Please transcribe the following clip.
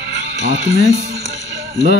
Optimus? Look.